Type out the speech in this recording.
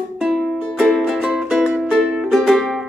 (no speech)